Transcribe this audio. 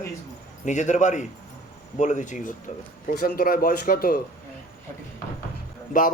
নিজেদের বাড়ি? বলে দিচ্ছি কি করতে হবে। প্রশান্ত রায়, বয়স কত? বাবা।